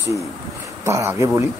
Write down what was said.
তার আগে বলি।